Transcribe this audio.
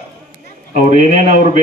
ಅವ್ರು ಏನೇನು ಅವ್ರು.